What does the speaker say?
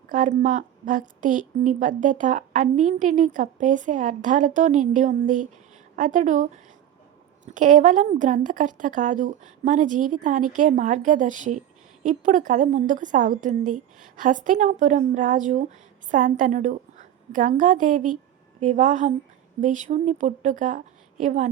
కర్మ, భక్తి, నిబద్ధత అన్నింటినీ కప్పేసే అర్థాలతో నిండి ఉంది. అతడు కేవలం గ్రంథకర్త కాదు, మన జీవితానికే మార్గదర్శి. ఇప్పుడు కథ ముందుకు సాగుతుంది. హస్తినాపురం రాజు శాంతనుడు, గంగాదేవి వివాహం, భీష్ముని పుట్టుక. ఇవన్నీ.